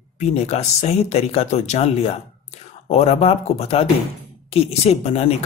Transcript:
पीने का सही तरीका तो जान लिया, और अब आपको बता दें कि इसे बनाने का।